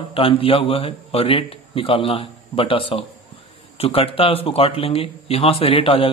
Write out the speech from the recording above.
Time दिया हुआ है और रेट निकालना है बटा 100। जो कटता है उसको काट लेंगे, यहाँ से रेट आ जाएगा।